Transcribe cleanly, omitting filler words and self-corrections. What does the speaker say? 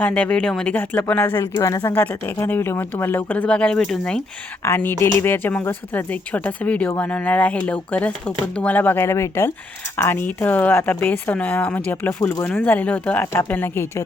एखाद्या व्हिडिओमध्ये घातलं पण असेल किंवा नसेल घातलं तर एखाद्या व्हिडिओमध्ये तुम्हाला लवकरच बघायला भेटून जाईल. आणि डेली वेअरच्या मंगळसूत्राचा एक छोटासा व्हिडिओ बनवणार आहे लवकरच, तो पण तुम्हाला बघायला भेटेल. आणि इथं आता बेसन म्हणजे आपलं फुल बनवून झालेलं होतं. आता आपल्याला घ्यायचे.